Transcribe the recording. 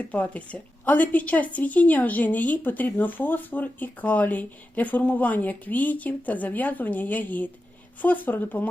Розсипатися. Але під час цвітіння ожини їй потрібно фосфор і калій для формування квітів та зав'язування ягід. Фосфор допомагає.